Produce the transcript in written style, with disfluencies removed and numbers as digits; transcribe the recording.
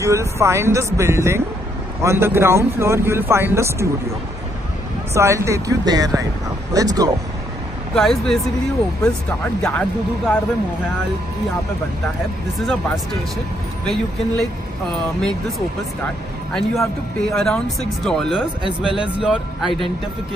You will find this building. On the ground floor, you will find a studio. So I'll take you there right now. Let's go. Guys, basically Opus card Gare du Ducar de Montreal यहाँ पे बनता है. This is a bus station where you can like make this Opus card, and you have to pay around $6 as well as your identification.